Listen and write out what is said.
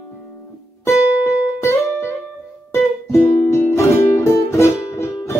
(no speech)